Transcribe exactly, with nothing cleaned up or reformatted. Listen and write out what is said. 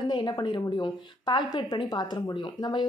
என்ன பண்ணிட முடியும், பால்பேட் பண்ணி பார்த்துட முடியும். நம்ம.